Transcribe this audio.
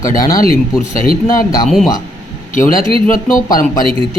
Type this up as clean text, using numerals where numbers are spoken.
કડાણા, લીમપુર સહિતના ગામોમાં કેવડા ત્રીજ વ્રતનો પારંપરિક રીતે.